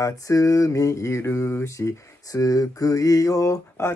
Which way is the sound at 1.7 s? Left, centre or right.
Left.